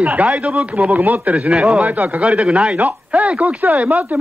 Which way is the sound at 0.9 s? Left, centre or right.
Right.